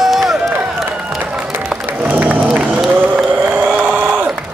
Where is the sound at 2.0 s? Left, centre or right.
Right.